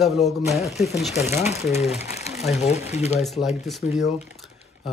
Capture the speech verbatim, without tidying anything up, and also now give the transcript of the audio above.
دا ولاگ میں ایتھے فنش کردا تے I hope you guys like this video.